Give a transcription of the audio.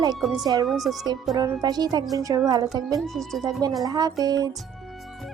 Like, comment, share এবং subscribe করে আমার পাশেই থাকবেন। সবাই ভালো থাকবেন, সুস্থ থাকবেন। আল্লাহ হাফেজ।